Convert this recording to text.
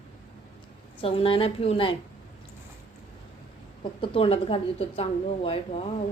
चव नाही ना फिव नाही, फक्त तोंडात घालली तर चांगलं वाईट. वा.